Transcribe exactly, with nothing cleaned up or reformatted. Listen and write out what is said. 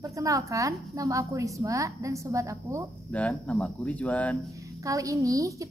Perkenalkan, nama aku Risma dan sobat aku. Dan nama aku Rizwan. Kali ini kita